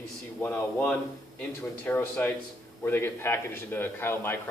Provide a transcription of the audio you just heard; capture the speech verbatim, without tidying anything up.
C one L one into enterocytes, where they get packaged into chylomicron.